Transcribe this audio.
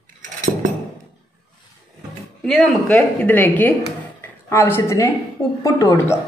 ഇനി നമുക്ക് ഇതിലേക്ക് ആവശ്യത്തിന് ഉപ്പിട്ട് കൊടുക്കാം.